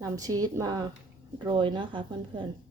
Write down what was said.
นำชีสมาโรยนะคะเพื่อนๆ